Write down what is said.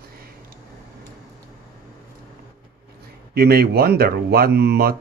You may wonder what